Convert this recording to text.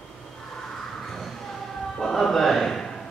Okay. What are they?